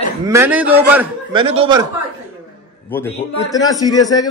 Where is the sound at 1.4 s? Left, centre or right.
Centre.